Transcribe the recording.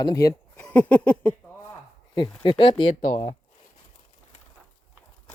น้ำเห็ด เตียต่อ